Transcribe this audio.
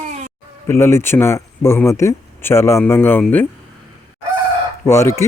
పిల్లలు ఇచ్చిన బహుమతి చాలా అందంగా ఉంది. వారికి.